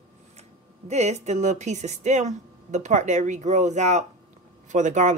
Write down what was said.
This, the little piece of stem, the part that regrows out for the garlic.